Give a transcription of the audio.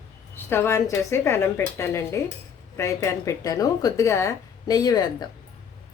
Stove on చేసి పెనం పెట్టానండి. ఫ్రై ప్యాన్ పెట్టాను. కొద్దిగా నెయ్యి వేద్దాం.